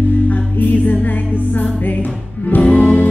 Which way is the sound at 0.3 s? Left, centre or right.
Left.